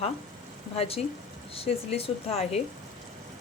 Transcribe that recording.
भाजी शिजलीसुद्धा आहे.